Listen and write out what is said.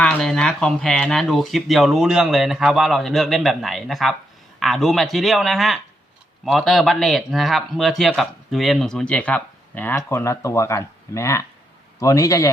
ากเลยนะ compare นะ ดูคลิปเดียวรู้เรื่องเลยนะครับ ว่าเราจะเลือกเล่นแบบไหนนะครับ ดู material นะฮะ มอเตอร์ brushless นะครับ เมื่อเทียบกับ WM 107ครับนะคนละตัวกันเห็นไหมฮะ ตัวนี้จะใหญ่